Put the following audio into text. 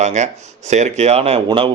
செயற்கையான உணவு.